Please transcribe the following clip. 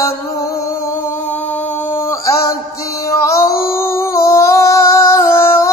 آمنوا أطيعوا الله.